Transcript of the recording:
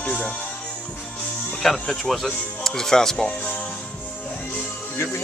Do that. What kind of pitch was it? It was a fastball. Have you ever